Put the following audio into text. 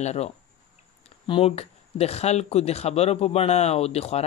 لرو. موږ د خلکو د خبرو په بڼه او د.